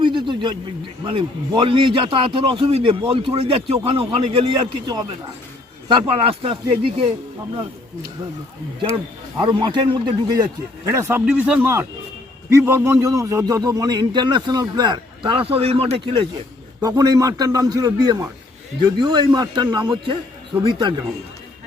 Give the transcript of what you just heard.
তো মানে বল নিয়ে যাতায়াতের অসুবিধে, বল চলে যাচ্ছে ওখানে, ওখানে গেলেই আর কিছু হবে না। তারপর আস্তে আস্তে এদিকে আপনার যেন আরও মাঠের মধ্যে ঢুকে যাচ্ছে। এটা সাব ডিভিশন মাঠ। পি বর্মন যত মানে ইন্টারন্যাশনাল প্লেয়ার, তারা সব এই মাঠে খেলেছে। তখন এই মাঠটার নাম ছিল বিএ মাঠ, যদিও এই মাঠটার নাম হচ্ছে সবিতা গ্রাউন্ড।